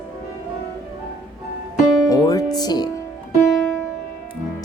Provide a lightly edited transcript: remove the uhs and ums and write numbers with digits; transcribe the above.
옳지.